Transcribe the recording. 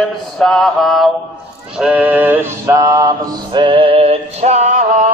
Stał, żeś nam swe ciało.